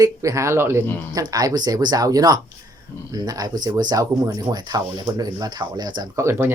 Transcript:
ไปหาเลาะเล่น ยังอายผู้เสผู้สาวอยู่เนาะ ยังอายผู้เสผู้สาว คุมื้อนี้ห้วยเฒ่าแล้ว เพิ่นเอิ้นว่าเฒ่าแล้วซั่น เขาเอิ้นพ่อใหญ่